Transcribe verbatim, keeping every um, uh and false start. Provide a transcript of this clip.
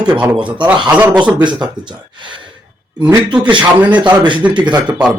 ভালোবাসে, তারা হাজার বছর বেঁচে থাকতে চায়। মৃত্যুকে সামনে নিয়ে তারা বেশি দিন টিকে থাকতে পারবে।